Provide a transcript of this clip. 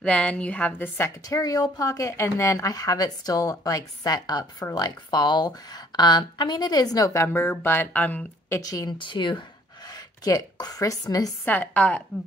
Then you have the secretarial pocket, and then I have it still like set up for like fall. I mean, it is November, but I'm itching to get Christmas set up.